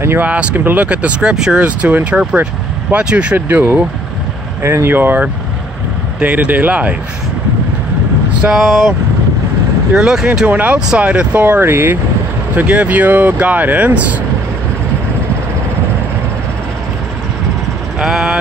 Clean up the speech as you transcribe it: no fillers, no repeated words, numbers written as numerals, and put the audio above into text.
And you ask him to look at the scriptures to interpret what you should do in your day-to-day life. So you're looking to an outside authority to give you guidance.